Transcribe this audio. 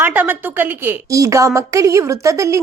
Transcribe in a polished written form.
ಆಟ ಮತ್ತು ಕಲಿಕೆ. ಈಗ ಮಕ್ಕಳಿಗೆ ವೃತ್ತದಲ್ಲಿ.